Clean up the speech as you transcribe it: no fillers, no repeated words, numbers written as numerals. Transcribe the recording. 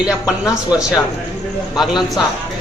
गेल्या 50 वर्षात बागलाणचा.